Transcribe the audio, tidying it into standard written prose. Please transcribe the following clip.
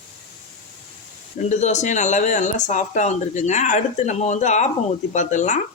ரெண்டு தோசையும் நல்லாவே நல்லா சாஃப்டாக வந்திருக்குங்க. அடுத்து நம்ம வந்து ஆப்பம் ஊற்றி பார்த்துடலாம்.